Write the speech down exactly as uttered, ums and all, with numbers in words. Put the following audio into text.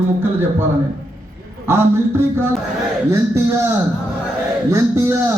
ముక్కలు చెప్పాలని ఆ మిలిటరీ కాల్ ఎన్టీఆర్ ఎన్టీఆర్.